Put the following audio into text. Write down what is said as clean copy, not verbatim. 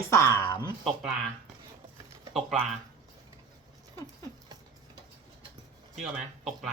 สาม ตกปลา ตกปลา เชื่อไหมตกปลา